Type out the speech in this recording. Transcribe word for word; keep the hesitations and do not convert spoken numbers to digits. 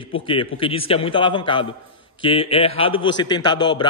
Por quê? Porque diz que é muito alavancado. Que é errado você tentar dobrar.